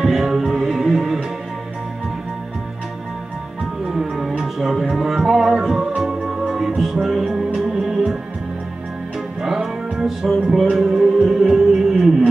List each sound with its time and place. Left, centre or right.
0.0 s music: centre
3.8 s music: centre
9.4 s music: centre